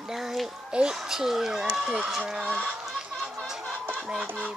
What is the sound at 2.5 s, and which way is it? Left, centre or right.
Fowl, centre.